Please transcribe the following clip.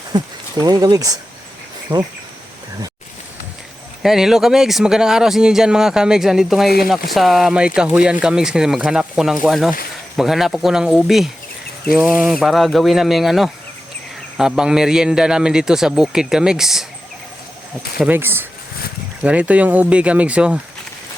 Tingnan niyo, kamigs. Oh. Yan, hello kamigs. Magandang araw sa inyo dyan, mga kamigs. Andito ngayon ako sa may kahuyan, kamigs, kasi maghanap ko ng kung ano, maghanap ako ng ubi. Yung para gawin namin ano, pang merienda namin dito sa bukid, kamigs. At kamigs, ganito yung ubi, kamigs, oh.